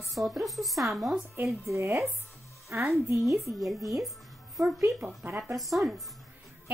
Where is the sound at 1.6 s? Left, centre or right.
Right.